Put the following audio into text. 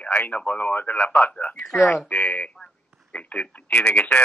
Ahí no podemos meter la pata. Claro. Tiene que ser.